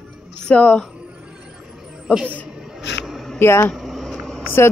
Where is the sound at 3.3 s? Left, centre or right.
Left.